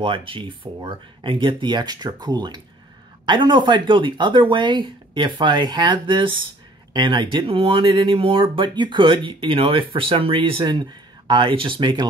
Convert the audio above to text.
G4 and get the extra cooling. I don't know if I'd go the other way if I had this and I didn't want it anymore, but you could, you know, if for some reason it's just making a